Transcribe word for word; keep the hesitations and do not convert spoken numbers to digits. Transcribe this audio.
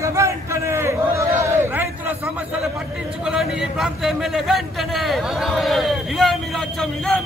వెంటనే రైతుల సమస్యలు పట్టించుకోలేని ఈ ప్రాంత ఎమ్మెల్యే వెంటనే. ఇదే మీ రాజ్యం, ఇదే.